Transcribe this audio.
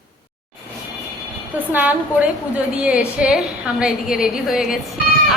তো স্নান করে পুজো দিয়ে এসে আমরা এদিকে রেডি হয়ে গেছি।